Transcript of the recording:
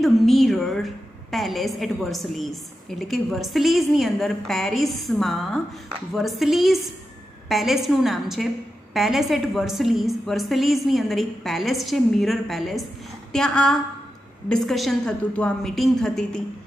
The Mirror Palace at Versailles, એટલે કે વર્સલીઝની અંદર, પેરિસમાં વર્સલીઝ પેલેસનું નામ છે, પેલેસ એટ વર્સલીઝ. વર્સલીઝની અંદર એક પેલેસ છે, મિરર પેલેસ, ત્યાં આ ડિસ્કશન થતું હતું, આ મિટિંગ થતી હતી.